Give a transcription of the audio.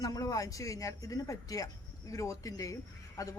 നമ്മൾ വാങ്ങിച്ചു കഴിഞ്ഞാൽ ഇതിന് പറ്റിയ ഗ്രോത്തിന്റെയും അതുപോലെ.